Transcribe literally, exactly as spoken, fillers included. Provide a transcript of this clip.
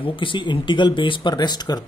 वो किसी integral base पर रेस्ट करती।